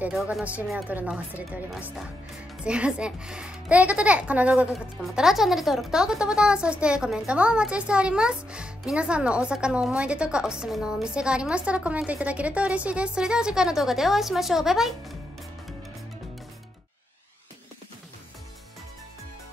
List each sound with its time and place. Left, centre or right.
0.0 s speech: centre